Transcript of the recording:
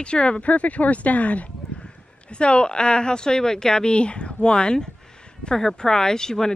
Picture of a perfect horse dad. So I'll show you what Gabby won for her prize. She won a